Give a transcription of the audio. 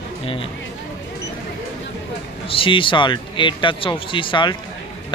Sea salt, a touch of sea salt.